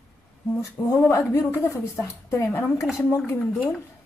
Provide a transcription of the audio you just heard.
وهو بقى كبير وكده فبيستحمل. تمام. أنا ممكن اشيل مج من دول.